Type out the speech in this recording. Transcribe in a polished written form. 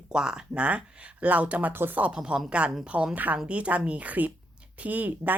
กว่านะ เราจะมาทดสอบพร้อมๆกัน พร้อมทางที่จะมีคลิปที่ได้